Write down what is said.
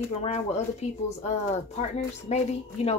Around with other people's partners, maybe, you know,